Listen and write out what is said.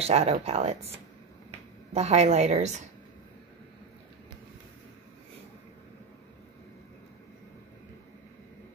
Shadow palettes, the highlighters.